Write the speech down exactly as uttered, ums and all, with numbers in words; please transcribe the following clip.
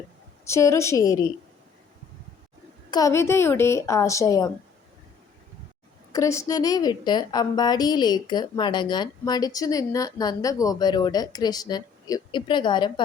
ചെറുശ്ശേരി. കവിതയുടെ ആശയം. കൃഷ്ണനെ വിട്ട് അമ്പാടിയിലേക്ക് മടങ്ങാൻ മടിച്ചുനിന്ന നന്ദഗോപരോട് കൃഷ്ണൻ ഇപ്രകാരം.